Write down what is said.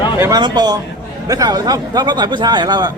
เป็นมาน้องปอได้ข่าวชอบต่อยผู้ชายเหรอเราอะ